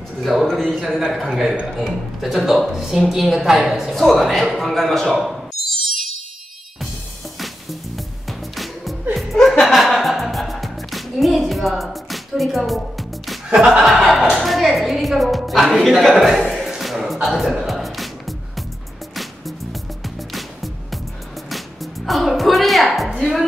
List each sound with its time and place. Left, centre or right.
0.2 s a woman's voice: centre
0.7 s a woman's voice: centre
3.9 s a woman's voice: centre
5.1 s a sound: centre
8.3 s music: centre
13.5 s chuckle: right
13.7 s a woman's voice: centre
16.6 s music: centre
17.1 s speech: centre
17.6 s music: centre